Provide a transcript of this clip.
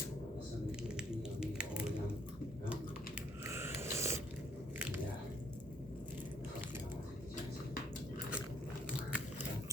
Somebody's gonna be on me all the way down the mountain. Yeah. Fuck yeah, I wanna take the chance.